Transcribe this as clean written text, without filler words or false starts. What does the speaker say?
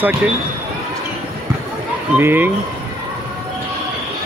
Saque. Bien.